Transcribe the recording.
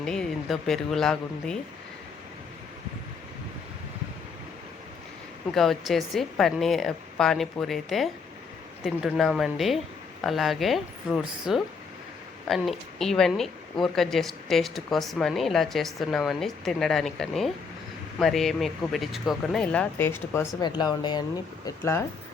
ఎంతో పెరుగులాగుంది. ఇంకా వచ్చేసి పానీపూరి అయితే తింటున్నామండి. అలాగే ఫ్రూట్స్ అన్నీ ఇవన్నీ ఊరిక జస్ట్ టేస్ట్ కోసమని ఇలా చేస్తున్నామండి తినడానికని. మరి ఏమి ఎక్కువ పెట్టించుకోకుండా ఇలా టేస్ట్ కోసం ఎట్లా ఉన్నాయన్నీ ఎట్లా.